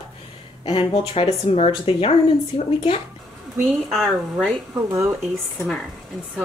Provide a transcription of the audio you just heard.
And we'll try to submerge the yarn and see what we get. We are right below a simmer, and so